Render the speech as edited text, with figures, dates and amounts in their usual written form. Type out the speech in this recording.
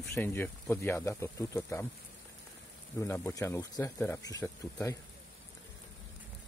Wszędzie podjada, to tu, to tam. Był na bocianówce, teraz przyszedł tutaj.